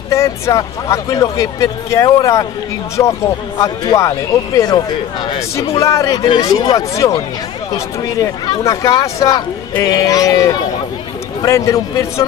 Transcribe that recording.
A quello che è ora il gioco attuale, ovvero simulare delle situazioni, costruire una casa, prendere un personaggio.